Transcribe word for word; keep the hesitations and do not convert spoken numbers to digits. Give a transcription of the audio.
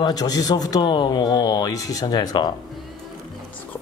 は女子ソフトも意識したんじゃないですか。